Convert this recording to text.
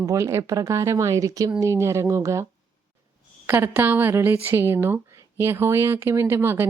എപ്രകാരമായിരിക്കും നീ ഞരങ്ങുക? കർത്താവ് അരുളിച്ചെയ്യുന്നു, യെഹോയാക്കീമിന്റെ മകൻ.